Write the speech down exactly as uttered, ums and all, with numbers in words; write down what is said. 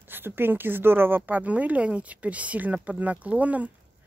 Ступеньки здорово подмыли, они теперь сильно под наклоном.